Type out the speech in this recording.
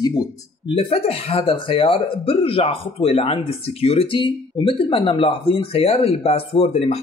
Boot. لفتح هذا الخيار برجع خطوة لعند ال security، ومثل ما اننا ملاحظين خيار ال password اللي.